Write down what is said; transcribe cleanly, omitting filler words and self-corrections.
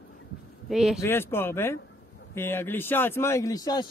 ויש פה הרבה. הגלישה עצמה היא גלישה.